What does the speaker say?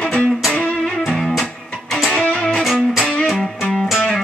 (no speech)